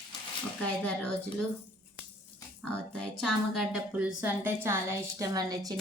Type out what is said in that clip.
ఒక 5-6 రోజులు అవుతాయి. చామగడ్డ పులుసు అంటే చాలా ఇష్టం అండి.